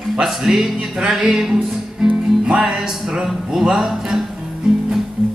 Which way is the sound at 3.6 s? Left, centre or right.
Centre.